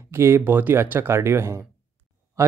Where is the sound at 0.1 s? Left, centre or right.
Right.